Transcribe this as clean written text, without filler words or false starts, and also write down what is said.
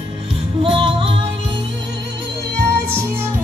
我爱你的情。